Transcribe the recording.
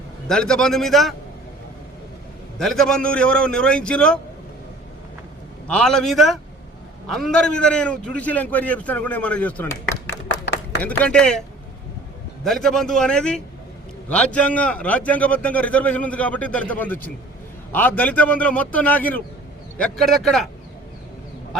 దళిత బంధు మీద, దళిత బంధువులు ఎవరెవరు నిర్వహించారో వాళ్ళ మీద, అందరి మీద నేను జ్యుడిషియల్ ఎంక్వైరీ చేపిస్తాను కూడా మనం చేస్తున్నాను. ఎందుకంటే దళిత బంధువు అనేది రాజ్యాంగబద్ధంగా రిజర్వేషన్ ఉంది కాబట్టి దళిత బంధు వచ్చింది. ఆ దళిత బంధులో మొత్తం నాగిరు ఎక్కడెక్కడ.